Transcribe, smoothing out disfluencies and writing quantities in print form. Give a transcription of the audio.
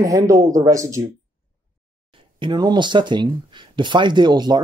Handle the residue. In a normal setting, the 5-day-old larvae.